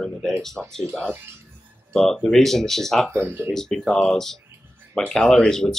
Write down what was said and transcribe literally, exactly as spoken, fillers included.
In the day, it's not too bad. But the reason this has happened is because my calories were